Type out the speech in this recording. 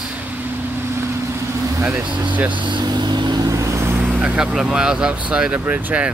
And this is just a couple of miles outside of Bridgend.